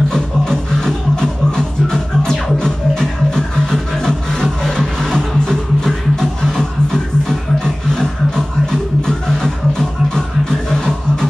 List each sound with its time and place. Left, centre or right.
0.1 s music: centre